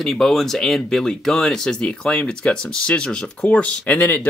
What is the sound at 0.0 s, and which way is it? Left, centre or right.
Speech, centre.